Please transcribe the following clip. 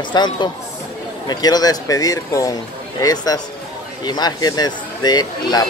Tanto, me quiero despedir con estas imágenes de la